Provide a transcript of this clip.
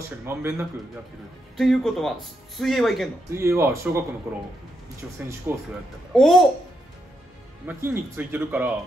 確かにまんべんなくやってる。っていうことは水泳はいけんの？水泳は小学校の頃一応選手コースをやったから。おお。今筋肉ついてるから。